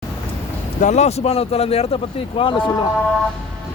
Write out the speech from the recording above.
இந்த அல்லாஹ் சுப்ஹானஹு வ தஆலா இந்த இடத்த பற்றி குர்ஆன்ல சொல்லுவான்.